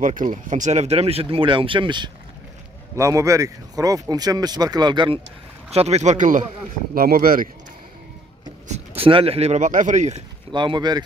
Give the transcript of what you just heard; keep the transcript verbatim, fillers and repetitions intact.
تبارك الله، خمسة آلاف درهم اللي شد مولاهم مشمش، اللهم بارك. خروف ومشمش تبارك الله، القرن شاطبي تبارك الله، اللهم بارك. سنان الحليب راه باقي فريخ، اللهم بارك.